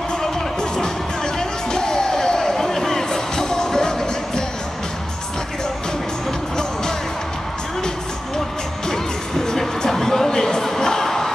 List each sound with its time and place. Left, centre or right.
0.2 s music: centre
8.8 s music: centre